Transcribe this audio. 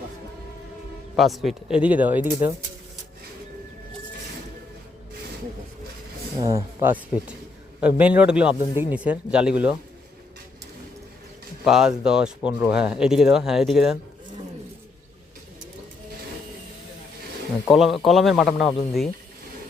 5 fit. এদিকে দাও, এদিকে দাও। হ্যাঁ, 5 ফিট। ওই মেন রডগুলো আপনার দিকে, নিচের জালিগুলো 5, 10, 15। হ্যাঁ, এদিকে দাও, হ্যাঁ, এদিকে দেন। কলমের মাটাম না আপনার দিকে।